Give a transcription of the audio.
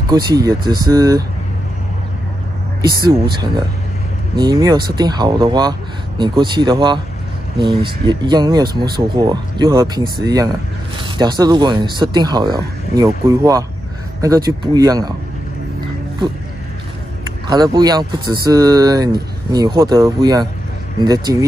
过去也只是一事无成的。你没有设定好的话，你过去的话，你也一样没有什么收获，就和平时一样啊。假设如果你设定好了，你有规划，那个就不一样了。不，它的不一样不只是你获得的不一样，你的经历。